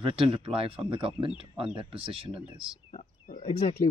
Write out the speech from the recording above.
Written reply from the government on their position on this. Exactly.